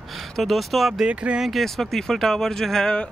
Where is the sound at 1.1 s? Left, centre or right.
Right.